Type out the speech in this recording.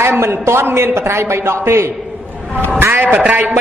មិនទាន់មានបត្រៃបិដកទេ។ ឯបត្រៃ